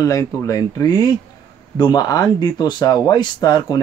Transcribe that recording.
Line 2, line 3, dumaan dito sa Y-star.